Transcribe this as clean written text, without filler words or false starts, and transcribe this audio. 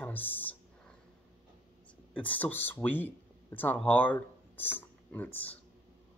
It's still sweet. It's not hard. It's.